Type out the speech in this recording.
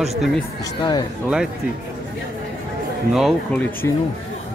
Možete misliti šta je leti na ovu količinu.